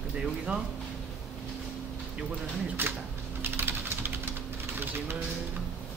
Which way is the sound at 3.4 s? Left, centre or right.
Right.